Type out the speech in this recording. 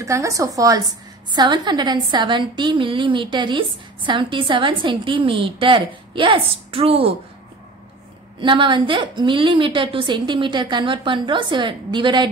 So false. 770 millimeter is 77 centimeter. Yes, true. நம்ம வந்து millimetre to centimetre convert பண்றோம். Divided.